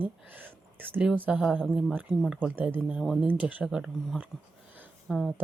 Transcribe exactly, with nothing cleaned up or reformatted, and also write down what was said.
Sleeve ಸಹ ಹಾಗೆ marking ಮಾಡ್ಕೊಳ್ತಾ ಇದ್ದೀನಿ ನಾನು. ಒಂದು inch extra cut mark.